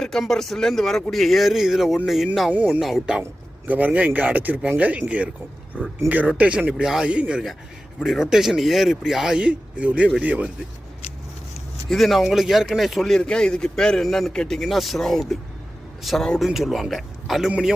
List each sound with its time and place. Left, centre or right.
0.0 s a man's voice: centre
2.5 s speech: right
2.8 s speech: centre
3.7 s speech: right
5.7 s speech: centre
6.1 s speech: right
7.9 s a man's voice: centre
11.9 s a man's voice: centre
13.1 s a man's voice: centre